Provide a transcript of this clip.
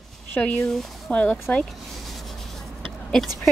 Show you what it looks like. It's